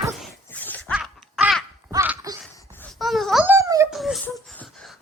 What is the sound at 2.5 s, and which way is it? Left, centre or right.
Wail, centre.